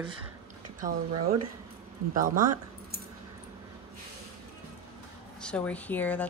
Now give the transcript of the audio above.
Trapelo Road in Belmont. So we're here,